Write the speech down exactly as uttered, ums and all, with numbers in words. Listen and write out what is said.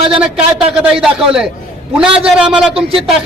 समाजानं काय ताकद आहे दाखवलंय. पुन्हा जर आम्हाला तुमची ताकद.